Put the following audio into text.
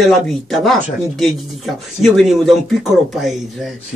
Della vita, va? Certo. Diciamo. Io venivo da un piccolo paese.